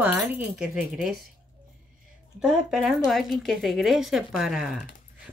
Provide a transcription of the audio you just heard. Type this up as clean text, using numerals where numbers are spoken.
A alguien que regrese. Tú estás esperando a alguien que regrese para.